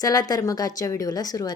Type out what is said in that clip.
चला तर मग आजच्या व्हिडिओला सुरुवात.